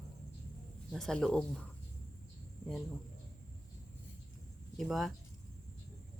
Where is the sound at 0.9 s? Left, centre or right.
Centre.